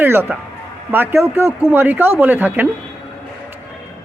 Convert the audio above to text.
লতা বা কেউ কেউ কুমারিকাও বলে থাকেন।